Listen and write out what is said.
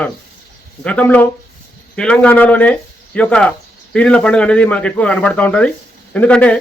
గతంలో తెలంగాణలోనే ఈ యొక్క పీరీల పండుగ అనేది మనకు ఎక్కువ కనబడుతూ ఉంటుంది. ఎందుకంటే.